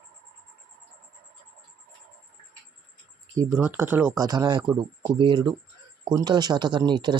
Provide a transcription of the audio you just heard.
ఈ బృహత్కథలో కథానాయకుడు కుబేరుడు కుంతల శాతకర్ణి ఇతర.